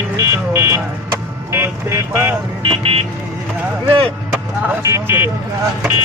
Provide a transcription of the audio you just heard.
তোমায় বলতে পারিনি।